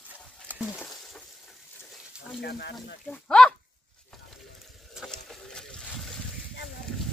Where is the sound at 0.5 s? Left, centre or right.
Right.